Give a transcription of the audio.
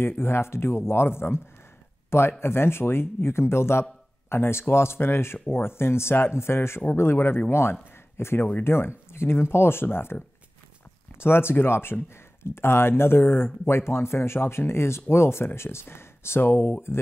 You have to do a lot of them, but eventually you can build up a nice gloss finish or a thin satin finish or really whatever you want if you know what you're doing. You can even polish them after. So that's a good option. Another wipe-on finish option is oil finishes. So